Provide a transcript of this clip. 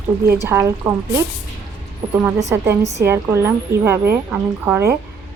দিয়ে ঝাল কমপ্লিট। তো তোমাদের সাথে আমি শেয়ার করলাম কিভাবে আমি ঘরে।